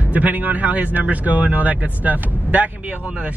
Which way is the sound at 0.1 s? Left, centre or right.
Right.